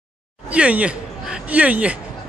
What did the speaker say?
Yenye. Yenye.